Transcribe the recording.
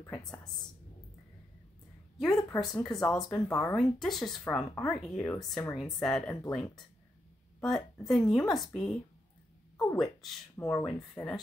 Princess. You're the person Kazal's been borrowing dishes from, aren't you? Cimorene said and blinked. But then you must be a witch, Morwen finished.